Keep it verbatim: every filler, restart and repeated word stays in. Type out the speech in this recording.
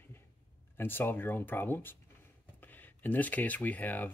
and solve your own problems. In this case, we have